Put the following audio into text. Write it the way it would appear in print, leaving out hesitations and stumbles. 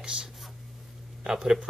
I'll put a